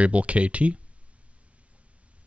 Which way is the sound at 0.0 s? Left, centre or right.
Right.